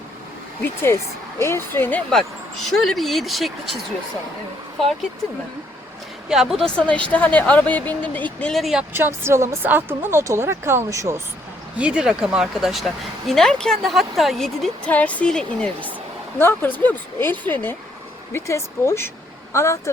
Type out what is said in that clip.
Vites, el freni, bak şöyle bir 7 şekli çiziyor sana. Evet. Fark ettin mi? Ya bu da sana işte hani arabaya bindiğimde ilk neleri yapacağım sıralaması aklımda not olarak kalmış olsun. 7 rakamı arkadaşlar. İnerken de hatta 7'nin tersiyle ineriz. Ne yaparız biliyor musun? El freni, vites boş, anahtarı.